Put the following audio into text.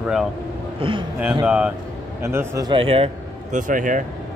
Real. And this right here.